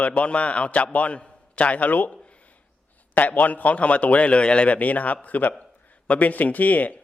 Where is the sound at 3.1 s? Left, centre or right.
Left.